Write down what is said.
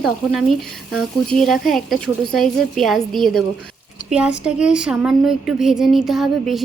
তখন আমি কুচিয়ে রাখা একটা ছোটো সাইজের পেঁয়াজ দিয়ে দেবো। পেঁয়াজটাকে সামান্য একটু ভেজে নিতে হবে, বেশি।